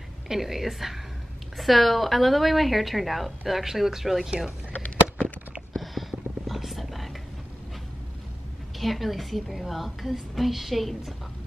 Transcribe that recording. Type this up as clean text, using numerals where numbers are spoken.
Anyways, so I love the way my hair turned out. It actually looks really cute. I'll step back. Can't really see very well because my shades